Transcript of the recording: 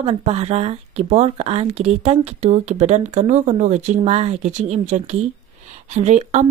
Ban pahara ki bor ka an ki tang kitu ki badan kanu kanu ga jingma hai ke jing im jangki Henry.